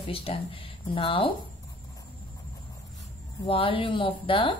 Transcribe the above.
Fish tank. Now volume of the